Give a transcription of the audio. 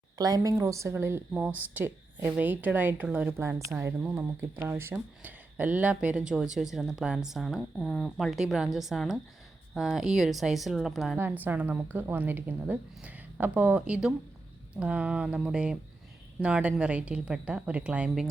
Climbing റോസുകളിൽ most എവെയ്റ്റഡ് ആയിട്ടുള്ള ഒരു plants ആയിരുന്നു. നമുക്കിപ്രാവശ്യം എല്ലാ പേരും ചോദിച്ചു വെച്ചിരുന്ന പ്ലാന്റ്സ് ആണ്. മൾട്ടി ബ്രാഞ്ചസ് ആണ്. ഈ ഒരു സൈസിലുള്ള പ്ലാന്റ്സ് ആണ് നമുക്ക് വന്നിരിക്കുന്നത്. അപ്പോൾ ഇതും നമ്മുടെ നാടൻ വെറൈറ്റിയിൽപ്പെട്ട ഒരു ക്ലൈമ്പിംഗ്.